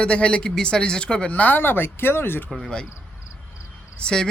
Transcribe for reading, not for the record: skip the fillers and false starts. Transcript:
দেখাইলে কি visa reject করবে? না না ভাই, কেন রিজেক্ট করবে ভাই? সেমি।